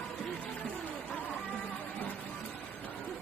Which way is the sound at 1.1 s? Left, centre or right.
Left.